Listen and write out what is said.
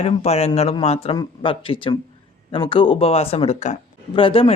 പഴങ്ങളും മാത്രം ഭക്ഷിച്ചും നമുക്ക് ഉപവാസമെടുക്കാം. വ്രതം.